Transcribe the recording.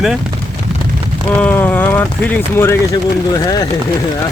ও, আমার ফিলিংস মরে গেছে বন্ধু। হ্যাঁ।